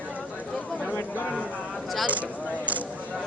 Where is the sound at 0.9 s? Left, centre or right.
Left.